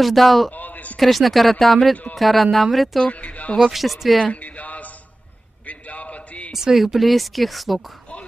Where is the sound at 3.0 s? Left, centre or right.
Left.